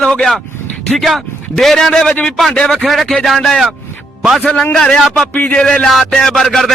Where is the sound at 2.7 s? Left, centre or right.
Centre.